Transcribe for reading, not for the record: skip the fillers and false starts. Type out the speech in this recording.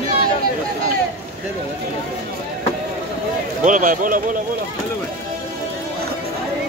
बोलो भाई, बोलो बोलो बोलो.